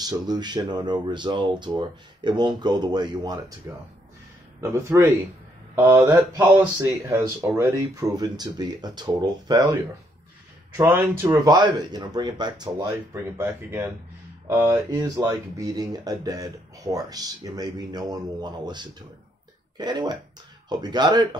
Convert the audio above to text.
solution or no result, or it won't go the way you want it to go. Number three, that policy has already proven to be a total failure. Trying to revive it, bring it back to life, bring it back again, is like beating a dead horse. Maybe no one will want to listen to it. Okay, anyway, hope you got it. I